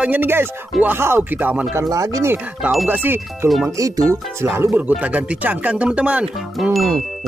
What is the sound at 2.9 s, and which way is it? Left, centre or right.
Speech, right.